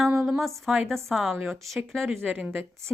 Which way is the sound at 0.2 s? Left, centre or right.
Centre.